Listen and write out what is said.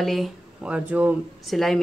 वाले और जो सिलाई।